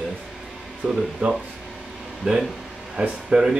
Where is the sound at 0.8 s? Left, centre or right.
Right.